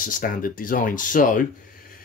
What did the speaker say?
Standard design. So